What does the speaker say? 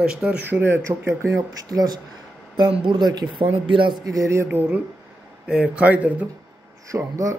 Arkadaşlar şuraya çok yakın yapmıştılar. Ben buradaki fanı biraz ileriye doğru kaydırdım. Şu anda.